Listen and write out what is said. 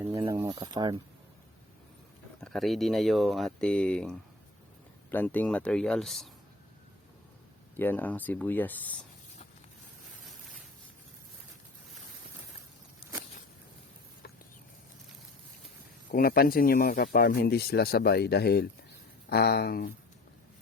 Ganyan lang mga ka-farm. Naka-ready na yung ating planting materials. Yan ang sibuyas. Kung napansin niyo mga ka-farm, hindi sila sabay dahil ang